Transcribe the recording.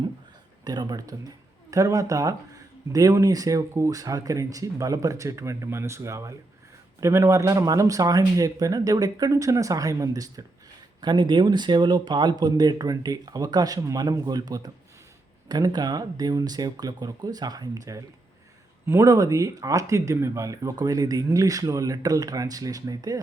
తెరవబడుతుంది. తర్వాత దేవుని సేవకు సహకరించి బలపరిచేటువంటి మనసు కావాలి. ప్రియమైన వారులారా, మనం సహాయం చేయకపోయినా దేవుడు ఎక్కడి నుంచైనా సహాయం అందిస్తాడు. కానీ దేవుని సేవలో పాలు పొందేటువంటి అవకాశం మనం కోల్పోతాం. కనుక దేవుని సేవకుల కొరకు సహాయం చేయాలి. మూడవది ఆతిథ్యం ఇవ్వాలి. ఒకవేళ ఇది ఇంగ్లీష్లో లిటరల్ ట్రాన్స్లేషన్ అయితే.